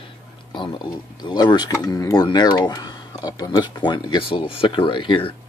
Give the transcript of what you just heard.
On the lever's getting more narrow up on this point. It gets a little thicker right here.